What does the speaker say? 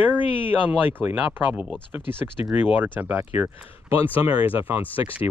Very unlikely, not probable. It's 56-degree water temp back here, but in some areas I found 60.